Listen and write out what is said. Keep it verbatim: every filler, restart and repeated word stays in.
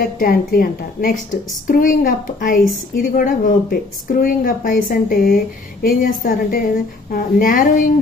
రిలక్టాంట్లీ అంటారు. Next screwing up ice, ఇది కూడా వర్బే. Screwing up ice అంటే ఏం చేస్తారంటే నారోయింగ్.